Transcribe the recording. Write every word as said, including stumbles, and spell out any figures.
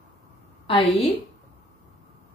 Aí.